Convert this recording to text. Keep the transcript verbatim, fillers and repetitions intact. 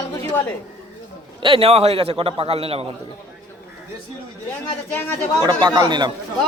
এই নেওয়া হয়ে গেছে, কটা পাকাল নিলাম ওখান থেকে, কটা পাকাল নিলাম।